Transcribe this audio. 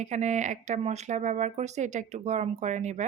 এখানে একটা মশলা ব্যবহার করছি, এটা একটু গরম করে নেবেন।